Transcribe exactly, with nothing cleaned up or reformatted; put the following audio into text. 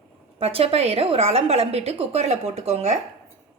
பச்சை பயிரை ஒரு அலம்பு அலம்பிட்டு குக்கரில் போட்டுக்கோங்க.